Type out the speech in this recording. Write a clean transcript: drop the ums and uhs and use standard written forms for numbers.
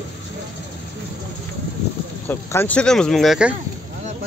Xo'p, qancha deymiz bunga aka?